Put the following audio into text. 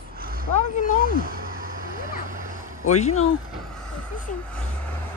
Claro que não. Hoje não. Hoje sim.